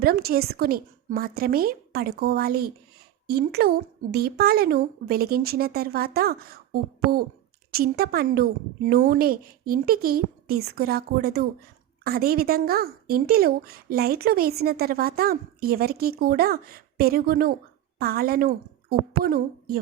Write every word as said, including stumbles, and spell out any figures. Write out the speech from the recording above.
శుభ్రం చేసుకుని మాత్రమే పడుకోవాలి. ఇంట్లో దీపాలను వెలిగించిన తర్వాత ఉప్పు, చింతపండు, నూనె ఇంటికి తీసుకురాకూడదు. అదేవిధంగా ఇంటిలో లైట్లు వేసిన తర్వాత ఎవరికీ కూడా పెరుగును, పాలను, ఉప్పును.